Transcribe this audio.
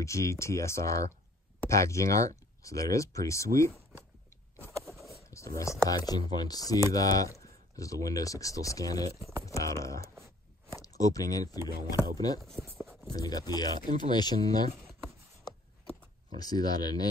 GTSR packaging art. So there it is, pretty sweet. There's the rest of the packaging if you want to see that. There's the window, so you can still scan it without opening it if you don't want to open it. Then you got the information in there. Want to see that at an